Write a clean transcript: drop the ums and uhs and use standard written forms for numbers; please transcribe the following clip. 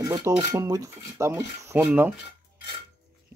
Botou o fundo muito, tá muito fundo não.